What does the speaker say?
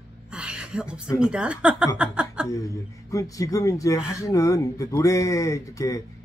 없습니다. 예, 예. 그럼 지금 이제 하시는 이제 노래 이렇게.